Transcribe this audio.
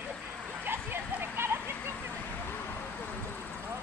Y yo haciéndole cara.